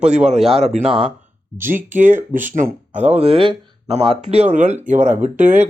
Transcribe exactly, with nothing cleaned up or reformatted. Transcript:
பதிவாளர் யார் அப்படின்னா ஜி கே விஷ்ணு. அதாவது நம்ம அட்லி அவர்கள் இவரை விட்டுவே.